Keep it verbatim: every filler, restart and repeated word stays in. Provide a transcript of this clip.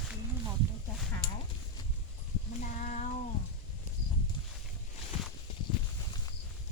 กินไม่หมดเลยจะขาย มะนาว